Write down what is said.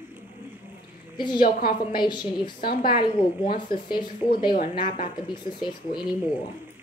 This is your confirmation. If somebody was once successful, they are not about to be successful anymore.